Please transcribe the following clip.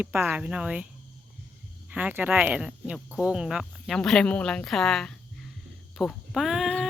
ป่าพี่น้องเอ้ย หากระได้ยกโค้งเนาะยังบ่ได้มุงหลังคา ผู้ป้า